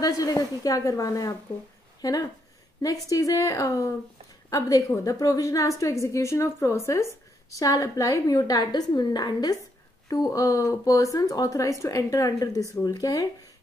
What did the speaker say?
पता चलेगा कि क्या करवाना है आपको, है ना। नेक्स्ट चीज है, अब देखो, the provision as to execution of process shall apply mutatis mutandis to persons authorised to enter under this rule. क्या है?